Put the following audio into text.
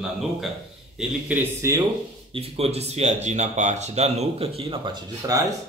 Na nuca, ele cresceu e ficou desfiadinho na parte da nuca aqui, na parte de trás.